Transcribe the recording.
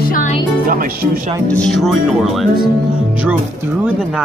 Got my shoe shine, destroyed New Orleans, drove through the night.